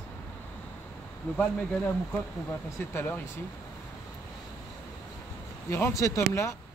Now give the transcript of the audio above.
Le Baal Megale Amukot qu'on va passer tout à l'heure ici. Il rentre cet homme-là.